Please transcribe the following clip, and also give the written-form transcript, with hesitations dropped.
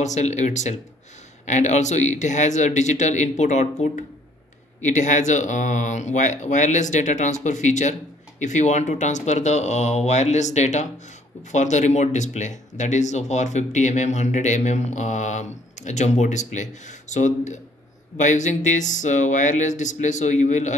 Powercell itself. And also it has a digital input output. It has a wireless data transfer feature. If you want to transfer the wireless data for the remote display, that is for 50 mm, 100 mm jumbo display. So by using this wireless display, so you will